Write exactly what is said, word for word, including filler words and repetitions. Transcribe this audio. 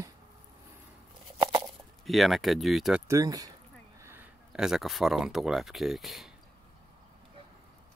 Ilyeneket gyűjtöttünk. Ezek a farontó lepkék.